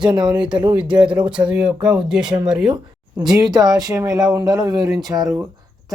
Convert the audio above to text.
నవనీతలు విద్యార్థులకు చదువు యొక్క ఉద్దేశం మరియు జీవిత ఆశయం ఎలా ఉండాలో వివరించారు.